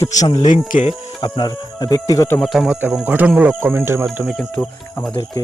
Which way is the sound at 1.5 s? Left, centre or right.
Left.